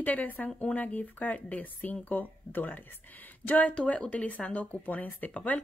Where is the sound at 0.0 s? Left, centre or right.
Left.